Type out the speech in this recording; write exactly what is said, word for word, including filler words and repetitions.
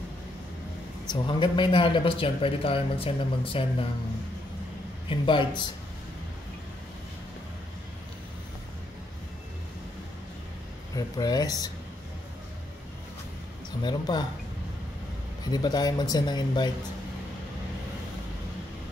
So hanggat may nalabas dyan, pwede tayo mag-send na mag-send ng invites. Refresh. So meron pa. Pwede pa tayo mag-send ng invite.